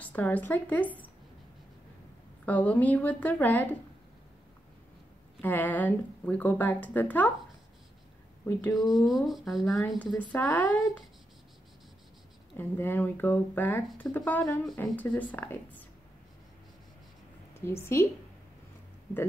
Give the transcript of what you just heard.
Starts like this. Follow me with the red. And we go back to the top. We do a line to the side, and then we go back to the bottom and to the sides. Do you see? The